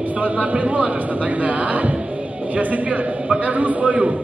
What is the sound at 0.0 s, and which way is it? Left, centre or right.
A man's voice, right.